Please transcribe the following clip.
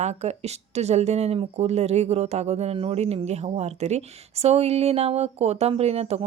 ಸಾಕು, ಇಷ್ಟು ಜಲ್ದಿನೇ ನಿಮ್ಮ ಕೂದಲು ರೀಗ್ರೋತ್ ಆಗೋದನ್ನು ನೋಡಿ ನಿಮಗೆ ಹೌಹಾರ್ತೀರಿ. ಸೊ ಇಲ್ಲಿ ನಾವು ಕೊತ್ತಂಬರಿನ ತೊಗೊಂಡು.